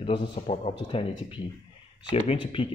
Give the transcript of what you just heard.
It doesn't support up to 1080p. So you're going to pick